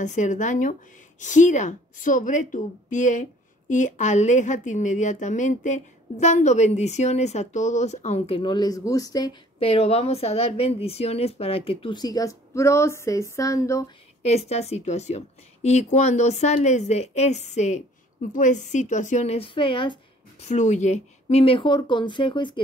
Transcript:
Hacer daño, gira sobre tu pie y aléjate inmediatamente, dando bendiciones a todos, aunque no les guste, pero vamos a dar bendiciones para que tú sigas procesando esta situación. Y cuando sales de ese, pues, situaciones feas, fluye. Mi mejor consejo es que